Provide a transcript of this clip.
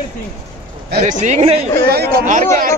अरे सिंह नहीं, आर के।